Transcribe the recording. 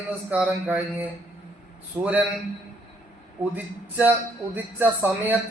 നിസ്കാരം കഴിഞ്ഞ് സൂര്യൻ ഉദിച്ച സമയത്ത്.